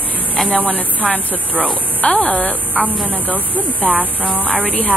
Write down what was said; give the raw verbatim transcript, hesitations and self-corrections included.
And then when it's time to throw up, I'm gonna go to the bathroom. I already have.